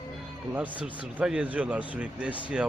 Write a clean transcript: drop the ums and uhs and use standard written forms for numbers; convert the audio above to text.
Bunlar sırt sırta geziyorlar sürekli eski.